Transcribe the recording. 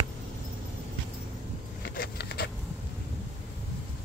(no speech)